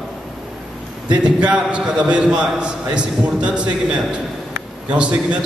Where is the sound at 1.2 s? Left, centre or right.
Centre.